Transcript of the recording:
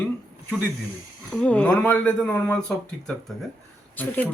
ছুটির দিনে, নর্মাল ডেতে নর্মাল সব ঠিকঠাক থাকে। ছুটির।